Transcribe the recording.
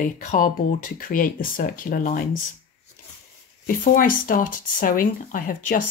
The cardboard to create the circular lines. Before I started sewing, I have just